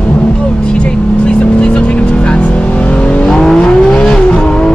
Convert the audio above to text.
Oh, TJ, please don't take him too fast.